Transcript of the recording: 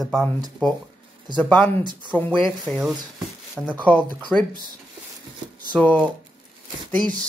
The band, but there's a band from Wakefield and they're called the Cribs. So these